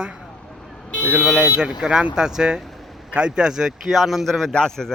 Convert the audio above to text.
বিকেলবেলা এদের রান্তাছে, খাইতে আছে, কি আনন্দের মধ্যে আছে।